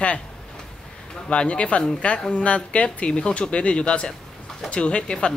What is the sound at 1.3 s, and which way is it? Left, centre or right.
Speech, left.